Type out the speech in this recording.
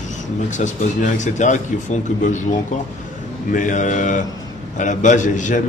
Que ça se passe bien, etc., qui font que bah, je joue encore. Mais à la base, j'ai jamais.